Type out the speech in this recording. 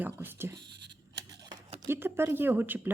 Якості. І тепер я його чіпляю.